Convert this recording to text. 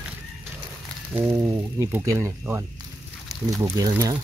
Oh, ini bogelnya kawan. Ini bogelnya.